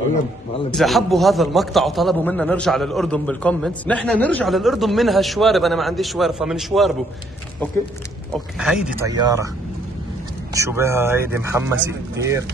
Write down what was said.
إذا حبوا هذا المقطع وطلبوا منا نرجع للأردن بال comments، نحن نرجع للأردن من هالشوارب. أنا ما عنديش شوارب فمن شواربه. Okay. هيدي طيارة شو بها هيدي محمسة كثير.